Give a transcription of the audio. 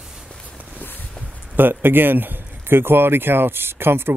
But again, good quality couch, comfortable.